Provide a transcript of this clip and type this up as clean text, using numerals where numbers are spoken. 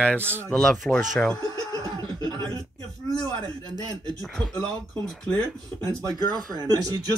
Guys, the Love Floor Show. And I flew at it, and then it all comes clear, and it's my girlfriend, and she just.